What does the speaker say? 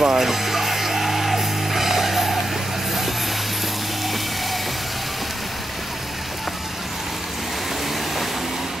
Wagen.